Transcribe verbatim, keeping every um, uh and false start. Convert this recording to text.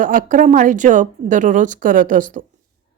अकरा माळी जप दररोज करत असतो.